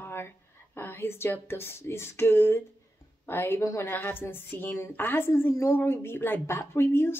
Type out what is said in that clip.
His job is good. Even when I haven't seen no review, like bad reviews.